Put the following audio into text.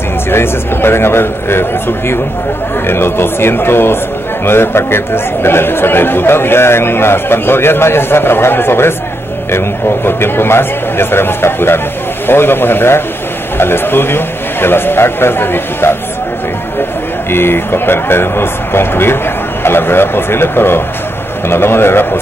Incidencias que pueden haber surgido en los 209 paquetes de la elección de diputados. Ya en unas cuantas horas, ya es más, ya se está trabajando sobre eso. En un poco tiempo más ya estaremos capturando. Hoy vamos a entrar al estudio de las actas de diputados, ¿sí? Y pretendemos concluir a la brevedad posible, pero cuando hablamos de brevedad posible,